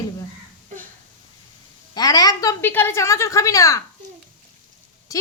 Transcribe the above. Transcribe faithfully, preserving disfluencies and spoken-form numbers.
আর একদম বিকালে চানাচুর খাবি না।